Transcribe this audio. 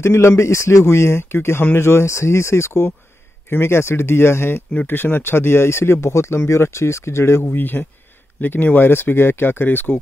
इतनी लंबी इसलिए हुई है क्योंकि हमने जो है सही से इसको ह्यूमिक एसिड दिया है, न्यूट्रिशन अच्छा दिया है, इसीलिए बहुत लंबी और अच्छी इसकी जड़ें हुई हैं। लेकिन ये वायरस भी गया, क्या करे इसको।